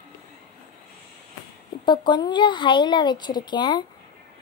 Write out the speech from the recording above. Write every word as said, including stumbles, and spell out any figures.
இப்போ கொஞ்சம் ஹையில் வச்சுருக்கேன்.